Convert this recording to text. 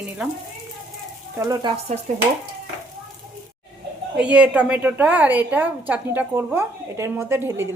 নিলাম। চলো, এটা আস্তে আস্তে হোক। এই যে টমেটোটা আর এটা চাটনিটা করব, এটার মধ্যে ঢেলে দিলাম।